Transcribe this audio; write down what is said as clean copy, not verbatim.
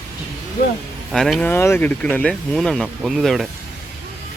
അനങ്ങാതെ കിടക്കണല്ലേ മൂന്നെണ്ണം. ഒന്നിതവിടെ.